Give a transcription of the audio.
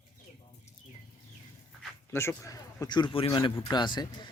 দর্শক, প্রচুর পরিমাণে ভুট্টা আছে।